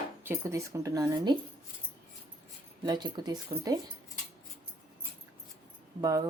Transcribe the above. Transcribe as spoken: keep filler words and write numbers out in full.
చెక్కు తీసుకుంటున్నానండి. ఇలా చెక్కు తీసుకుంటే బాగా.